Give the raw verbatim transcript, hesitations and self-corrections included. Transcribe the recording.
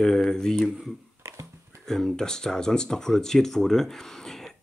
Wie ähm, das da sonst noch produziert wurde.